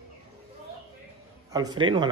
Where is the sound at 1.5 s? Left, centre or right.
Centre.